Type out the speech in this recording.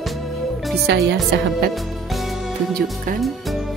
Bisa ya sahabat, tunjukkan.